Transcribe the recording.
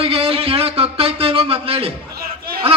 ಕೇಳಕ್ ಹಕ್ಕೈತೆ ಇಲ್ವೋ ಮೊದ್ಲು ಹೇಳಿ. ಅಲ್ಲ.